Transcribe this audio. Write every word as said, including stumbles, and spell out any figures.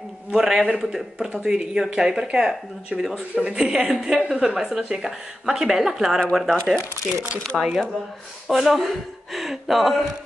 Vorrei aver portato gli occhiali perché non ci vedevo assolutamente niente, ormai sono cieca. Ma che bella Clara, guardate, che, che faiga. Oh no, no.